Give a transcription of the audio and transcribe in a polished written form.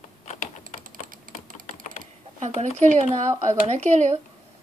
I'm gonna kill you now. I'm gonna kill you.